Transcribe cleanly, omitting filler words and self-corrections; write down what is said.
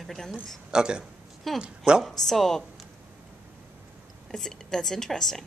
Never done this. Okay. Well. So that's interesting.